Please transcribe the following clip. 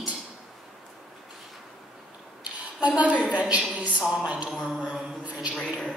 My mother eventually saw my dorm room refrigerator.